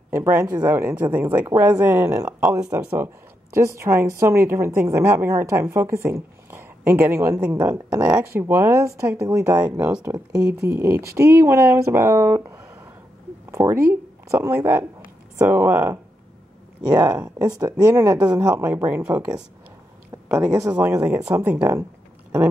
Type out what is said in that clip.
It branches out into things like resin and all this stuff. So just trying so many different things, I'm having a hard time focusing and getting one thing done. And I actually was technically diagnosed with ADHD when I was about 40, something like that. So, yeah, the internet doesn't help my brain focus. But I guess as long as I get something done. And I'm